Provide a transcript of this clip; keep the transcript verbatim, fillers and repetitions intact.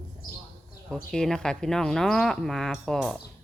โอเคนะคะ พี่น้องเนาะมาพ่อ